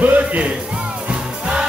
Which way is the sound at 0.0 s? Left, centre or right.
Right.